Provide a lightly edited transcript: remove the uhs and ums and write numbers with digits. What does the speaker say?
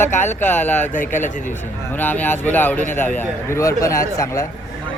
काल कळाला दैकालाच्या दिवशी, म्हणून आम्ही आज बोला आवडीने जाऊया. गुरुवार पण आज चांगला.